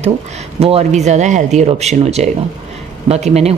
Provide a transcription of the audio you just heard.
तो वो और भी ज़्यादा हेल्थियर ऑप्शन हो जाएगा। बाकी मैंने।